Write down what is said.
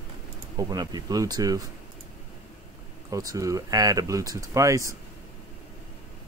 Open up your Bluetooth. Go to add a Bluetooth device.